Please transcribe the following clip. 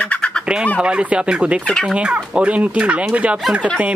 Trend हवाले से आप इनको देख सकते हैं और इनकी लैंग्वेज आप सुन सकते हैं।